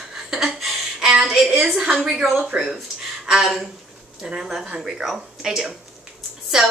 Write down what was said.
And it is Hungry Girl approved. And I love Hungry Girl. I do. So